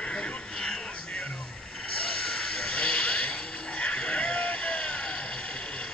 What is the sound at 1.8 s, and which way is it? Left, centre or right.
Vehicle, centre.